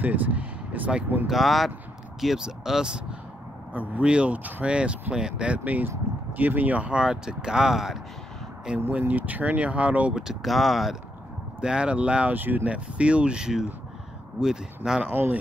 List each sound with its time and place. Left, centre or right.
0.0 s speech: right
1.2 s speech: centre
3.7 s speech: right
4.6 s speech: centre
8.7 s speech: right
10.4 s speech: centre
11.6 s speech: centre
12.4 s speech: right
12.7 s speech: centre